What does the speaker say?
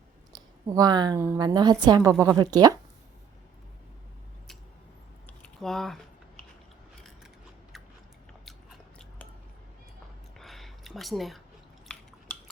왕, 만남 화채 한번 먹어볼게요. 와, 맛있네요.